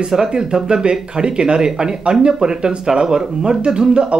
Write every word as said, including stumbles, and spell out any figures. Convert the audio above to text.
परिसरातील धबधबे, खाडी किनारे आणि अन्य पर्यटन स्थळावर मद्यधुंद.